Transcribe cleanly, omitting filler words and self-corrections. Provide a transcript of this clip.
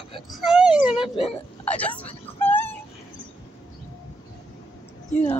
I've been crying and I just been crying. You know.